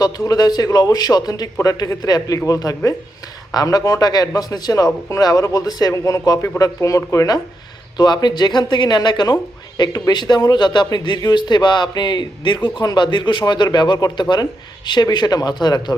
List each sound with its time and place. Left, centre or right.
0.0 s speech: left
7.9 s a man's voice: left